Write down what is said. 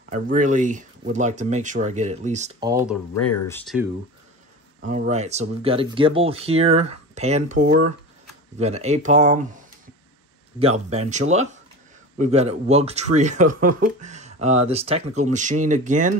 I really would like to make sure I get at least all the rares too. All right, so we've got a Gibble here, Panpour. We've got an Aipom, Galvantula. We've got a Wugtrio, this Technical Machine again.